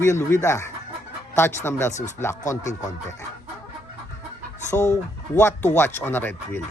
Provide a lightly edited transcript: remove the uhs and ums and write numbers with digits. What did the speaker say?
Quill with a touch ng Melson's Black, konting-konti. So, what to watch on a red quill?